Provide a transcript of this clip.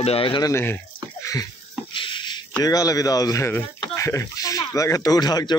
آئے کھڑے نیں۔ کی گل اے فدا حسین؟ میں کہیا توں ڈھک چک۔